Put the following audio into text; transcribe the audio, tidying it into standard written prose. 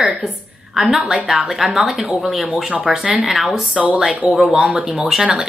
Because I'm not like that. Like, I'm not like an overly emotional person, and I was so like overwhelmed with emotion that like